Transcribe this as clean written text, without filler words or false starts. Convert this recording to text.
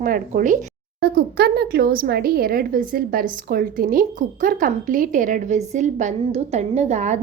ಮಾಡ್ಕೊಳ್ಳಿ. ಕುಕ್ಕರ್ನ ಕ್ಲೋಸ್ ಮಾಡಿ 2 whistle ಬರ್ಸ್ಕೊಳ್ತೀನಿ. Cooker complete 2 whistle ಬಂದು ತಣ್ಣಗಾದ.